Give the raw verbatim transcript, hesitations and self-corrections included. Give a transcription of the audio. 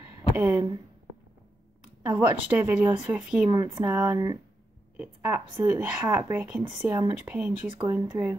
Um, I've watched her videos for a few months now and it's absolutely heartbreaking to see how much pain she's going through.